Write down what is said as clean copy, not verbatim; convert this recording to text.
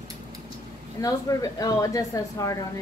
And those were, oh, it just says hard on it.